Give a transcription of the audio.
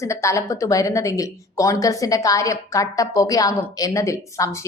തലപ്പത്ത് വരുന്നതെങ്കിൽ കോൺഗ്രസിന്റെ കാര്യം കട്ടപ്പുകയാകും എന്നതിൽ സംശയം.